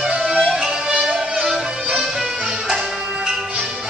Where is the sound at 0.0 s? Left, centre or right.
Centre.